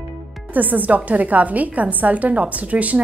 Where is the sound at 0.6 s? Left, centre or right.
Right.